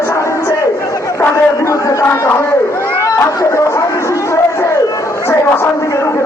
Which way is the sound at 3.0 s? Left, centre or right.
Left.